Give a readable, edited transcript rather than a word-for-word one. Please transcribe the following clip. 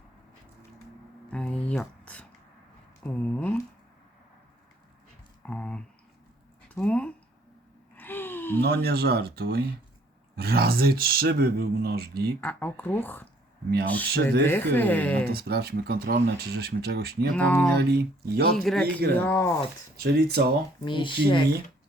J. U. O. Tu. No nie żartuj. Razy 3 by był mnożnik. A okruch? Miał trzy Trzy dychy. Dychy. No to sprawdźmy kontrolne, czy żeśmy czegoś nie No. pominęli. J, Y, Y. J. Czyli co? Misiek. Ukini.